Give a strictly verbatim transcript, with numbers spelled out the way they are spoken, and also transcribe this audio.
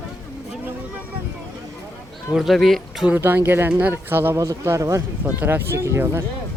Burada bir turdan gelenler, kalabalıklar var. Fotoğraf çekiliyorlar.